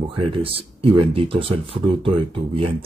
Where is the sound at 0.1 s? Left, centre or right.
Centre.